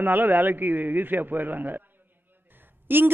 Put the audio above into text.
அதனால வேலைக்கு ஈஸியாக போயிடுறாங்க. இங்கு.